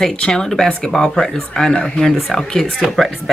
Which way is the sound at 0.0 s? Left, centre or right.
Centre.